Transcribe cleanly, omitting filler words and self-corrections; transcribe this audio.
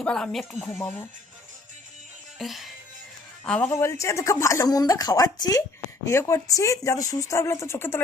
এবার আমি একটু ঘুমাবো। আমাকে বলছে তোকে ভালো মন্দ খাওয়াচ্ছি, ইয়ে করছি, যাতে সুস্থ হবে তো চোখে তলে।